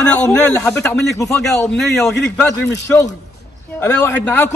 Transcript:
أنا أمنية اللي حبيت اعمل لك مفاجأة أمنية واجي لك بدري من الشغل الاقي واحد معاكم.